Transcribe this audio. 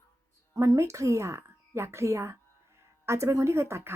มันไม่เคลียร์อยากเคลียร์ อาจจะเป็นคนที่เคยตัดขาด